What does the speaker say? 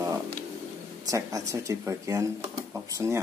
Cek aja di bagian optionnya.